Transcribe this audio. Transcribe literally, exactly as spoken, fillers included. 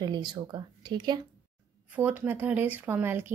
Release होगा, ठीक है। Fourth method is from alkene.